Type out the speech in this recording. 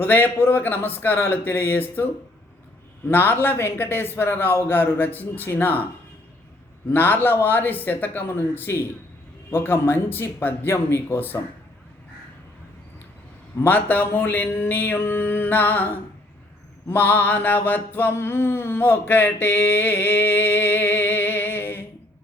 హృదయపూర్వక నమస్కారాలు తెలియజేస్తూ నార్ల వెంకటేశ్వరరావు గారు రచించిన నార్లవారి శతకము నుంచి ఒక మంచి పద్యం మీకోసం. మతములెన్నియున్నా మానవత్వం ఒకటే.